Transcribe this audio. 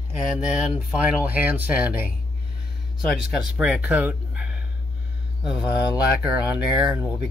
And then final hand sanding. So I just got to spray a coat of lacquer on there and we'll be